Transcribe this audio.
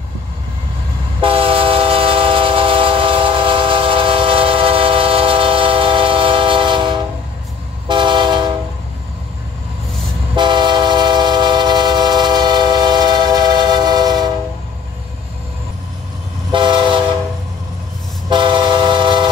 (no speech)